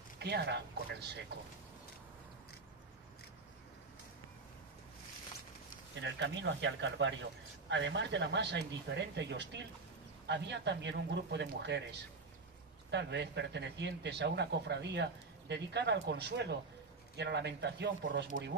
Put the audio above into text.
¿Qué harán con el seco? En el camino hacia el Calvario, además de la masa indiferente y hostil, había también un grupo de mujeres, tal vez pertenecientes a una cofradía dedicada al consuelo y a la lamentación por los moribundos.